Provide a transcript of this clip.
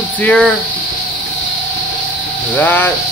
Here. That.